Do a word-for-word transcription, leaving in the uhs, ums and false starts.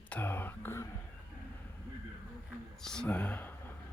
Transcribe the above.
Так. Це.